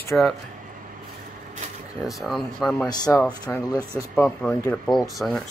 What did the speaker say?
Strap, because I'm by myself trying to lift this bumper and get it bolts on it.